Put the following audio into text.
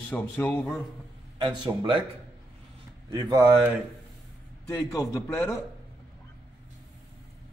Some silver and some black. If I take off the platter.